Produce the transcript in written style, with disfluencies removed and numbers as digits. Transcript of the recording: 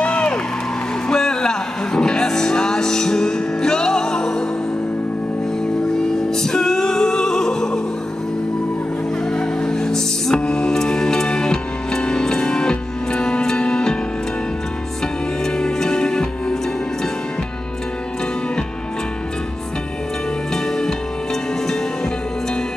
Well, I guess I should go to sleep.